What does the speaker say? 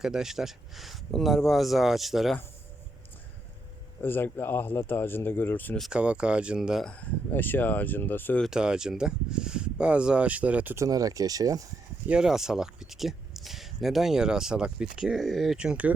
Arkadaşlar. Bunlar bazı ağaçlara, özellikle ahlat ağacında görürsünüz, kavak ağacında, meşe ağacında, söğüt ağacında bazı ağaçlara tutunarak yaşayan yarı asalak bitki. Neden yarı asalak bitki? Çünkü